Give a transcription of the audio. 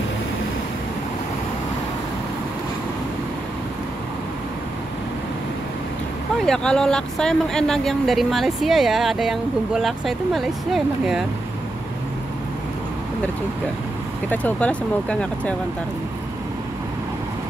Oh ya, kalau laksa emang enak yang dari Malaysia ya. Ada yang bumbu laksa itu Malaysia enak ya. Bener juga. Kita cobalah, semoga nggak kecewa ntar.